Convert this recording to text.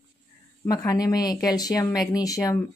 मखाने में calcium, magnesium,